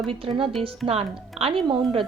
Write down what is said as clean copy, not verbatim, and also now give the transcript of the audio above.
पवित्र नदी स्नान आणि मौन व्रत.